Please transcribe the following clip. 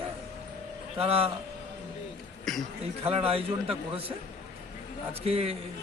তারা এই খেলার আয়োজনটা করেছে। আজকে।